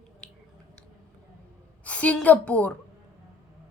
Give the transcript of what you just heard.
Singapore.